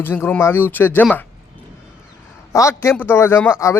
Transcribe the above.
આયોજન કરવામાં આવ્યું છે, જેમાં આ કેમ્પ તળાજામાં આવેલ.